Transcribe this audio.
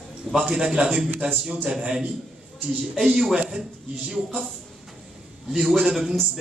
وباقي داك la réputation تابعاني، تيجي اي واحد يجي يوقف اللي هو دابا بالنسبة.